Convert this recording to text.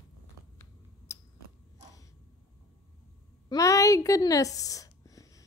My goodness.